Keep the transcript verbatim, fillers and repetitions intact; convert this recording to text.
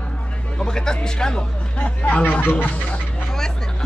Como que estás piscando. A las dos.